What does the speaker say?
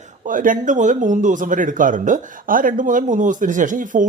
2 മുതൽ 3 ദിവസം വരെ എടുക്കാറുണ്ട്. ആ 2 മുതൽ 3 ദിവസത്തിന് ശേഷം ഈ